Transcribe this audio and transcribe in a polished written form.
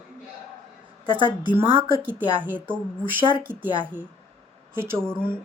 त्याचा दिमाग किती आहे, तो हुशार किती आहे, ह्याच्यावरून.